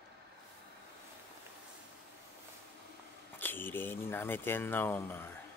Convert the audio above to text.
綺麗に舐めてんな、お前。